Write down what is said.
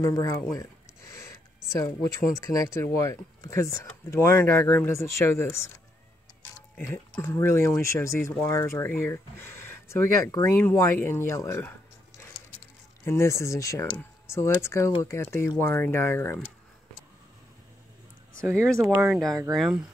Remember how it went. So which one's connected to what, because the wiring diagram doesn't show this. It really only shows these wires right here. So we got green, white, and yellow. And this isn't shown. So let's go look at the wiring diagram. So here's the wiring diagram.